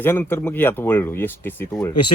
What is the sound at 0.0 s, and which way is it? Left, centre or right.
Speech, centre.